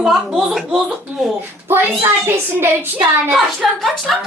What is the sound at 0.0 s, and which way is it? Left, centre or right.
Speech, centre.